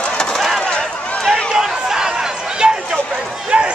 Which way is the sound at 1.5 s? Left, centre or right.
Centre.